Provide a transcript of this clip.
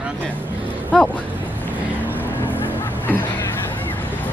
Around here. Oh.